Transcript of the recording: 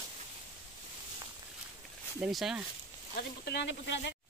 Dami sanga. Natin putulin natin, putulin natin.